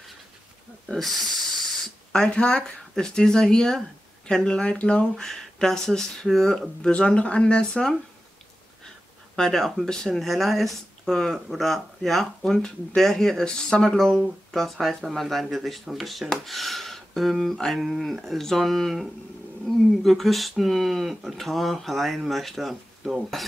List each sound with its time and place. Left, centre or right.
0.8 s speech: centre
2.1 s speech: centre
5.1 s speech: centre
6.8 s speech: left
9.4 s speech: centre